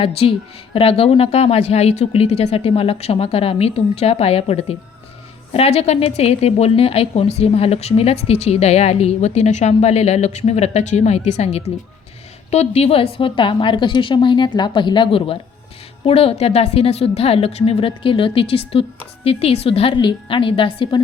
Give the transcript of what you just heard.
आजी, रागावू नका, माझी आई चुकली, तिच्यासाठी मला क्षमा करा, मी तुमच्या पाया पडते. राजकन्येचे ते बोलणे ऐकून श्री महालक्ष्मीलाच तिची दया आली व तिनं श्यामबालेला लक्ष्मी व्रताची माहिती सांगितली. तो दिवस होता मार्गशीर्ष महिन्यातला पहिला गुरुवार. पुढं त्या दासीनं सुद्धा लक्ष्मी व्रत केलं, तिची स्थिती सुधारली आणि दासी पण.